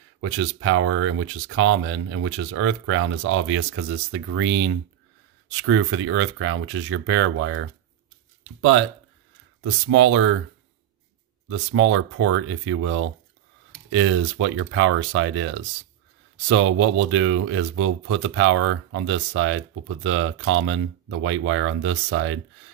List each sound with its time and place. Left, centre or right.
0.2 s speech: right
11.4 s speech: right